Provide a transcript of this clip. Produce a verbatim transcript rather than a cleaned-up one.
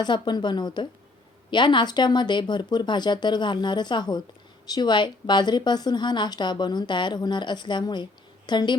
आज आपण बनवतोय. या नाश्त्यामध्ये भरपूर भाज्या तर घालणारच आहोत, शिवाय बाजरीपासून हा नाश्ता बनवून तयार होणार असल्यामुळे थंडी.